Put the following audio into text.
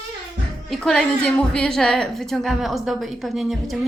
I kolejny dzień mówi, że wyciągamy ozdoby i pewnie nie wyciągniemy.